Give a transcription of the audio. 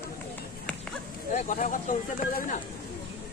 এই কথা।